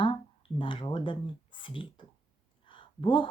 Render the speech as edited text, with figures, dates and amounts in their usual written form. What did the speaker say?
Народами світу. Бог.